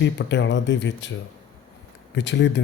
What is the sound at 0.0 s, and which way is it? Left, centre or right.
Mantra, left.